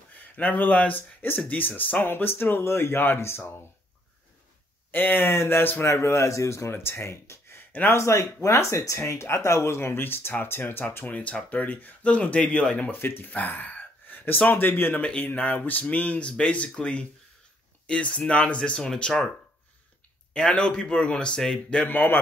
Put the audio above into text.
And I realized it's a decent song, but still a Lil Yachty song. And that's when I realized it was going to tank. And I was like, when I said tank, I thought it was going to reach the top 10, top 20, top 30. I thought it was going to debut like number 55. The song debuted at number 89, which means basically it's non-existent on the chart. And I know people are going to say that all my